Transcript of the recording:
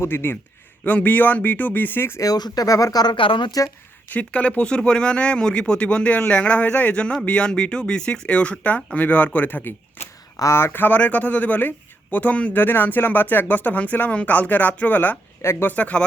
প্রতিদিন। এবং B1, B2, B6 এই ওষুধটা ব্যবহার করার কারণ হচ্ছে শীতকালে প্রচুর পরিমাণে মুরগি প্রতিবন্ধী এবং ল্যাংড়া হয়ে যায়, এজন্য B1, B2, B6 এই ওষুধটা আমি ব্যবহার করে থাকি। আর খাবারের কথা যদি বলি, প্রথম যেদিন আনছিলাম বাচ্চা এক বস্তা ভাঙছিলাম এবং কালকে রাত্রবেলা এক বস্তা খাবার।